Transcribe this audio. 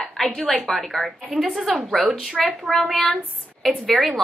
I do like Bodyguard. I think this is a road trip romance. It's very long.